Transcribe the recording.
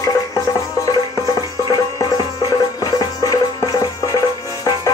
(no speech)